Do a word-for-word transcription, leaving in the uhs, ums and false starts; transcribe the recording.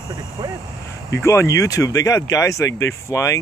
Pretty quick. You go on YouTube, they got guys like they flying.